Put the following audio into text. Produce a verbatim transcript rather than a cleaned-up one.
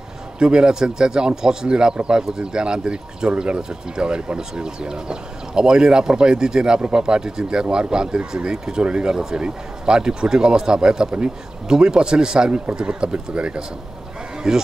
त्यो बेला चाहिँ त्यहाँ चाहिँ अनफर्चुनेटली राप्रपाको चाहिँ त्यहाँ आन्तरिक किचोरले गर्दाखेरि चाहिँ त्यो अगाडि बढ्न सकेको थिएन। अब अहिले राप्रपा यदि चाहिँ राप्रपा पार्टी चाहिँ त्यहाँ उहाँहरूको आन्तरिक चाहिँ किचोरले गर्दाखेरि पार्टी फुटेको अवस्था भए तापनि दुवै पक्षले सार्मिक प्रतिबद्धता व्यक्त गरेका छन्। हिजो।